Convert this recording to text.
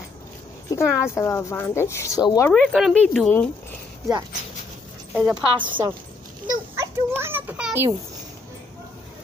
You're gonna have the advantage. So what we're gonna be doing is that is a pass some. No, I don't want to pass. You.